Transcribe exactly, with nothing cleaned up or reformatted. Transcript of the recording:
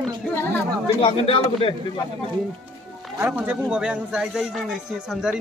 जों लागोन दे आलुखौ दे। आरो खनसे बुंबावबाय आं, जाय जाय जोंनि सानजारि।